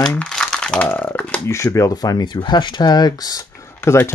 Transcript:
You should be able to find me through hashtags, because I